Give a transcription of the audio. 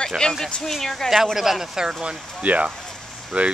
In between your guys. That would have been the third one. Yeah. They.